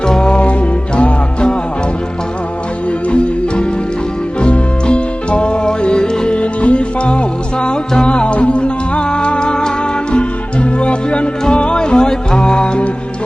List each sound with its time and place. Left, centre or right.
0.1 s music: left
3.1 s music: left